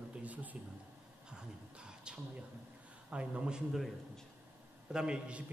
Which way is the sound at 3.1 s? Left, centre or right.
Centre.